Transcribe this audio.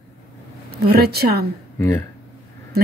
Врачам. Ні.